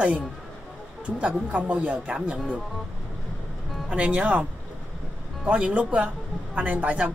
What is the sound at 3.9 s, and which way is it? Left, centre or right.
Speech, right.